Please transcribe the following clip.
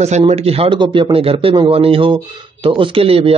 Assignment की hard copy अपने घर पे मंगवानी हो तो उसके लिए भी।